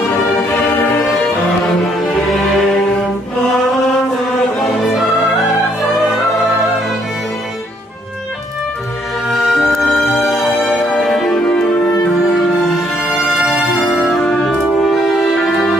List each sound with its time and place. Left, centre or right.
0.7 s music: left
2.0 s music: centre
4.6 s music: centre
9.3 s music: centre
13.3 s music: centre
14.2 s music: centre
14.9 s music: centre